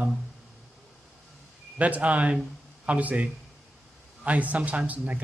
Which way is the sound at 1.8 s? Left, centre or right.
Right.